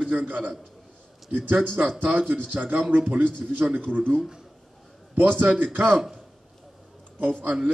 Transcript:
Gathered, detectives attached to the Sagamu Road Police Division in Ikorodu busted a camp of an